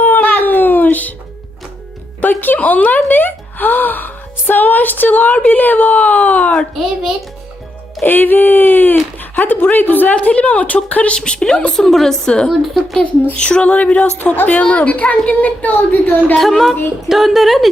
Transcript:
Varmış. Bakayım onlar ne? Ah, savaşçılar bile var. Evet. Evet. Hadi burayı düzeltelim ama çok karışmış biliyor musun burası? Burada tutuyorsunuz. Şuraları biraz toplayalım. Sonra kendimi doldu döndürmem Tamam. Dönder.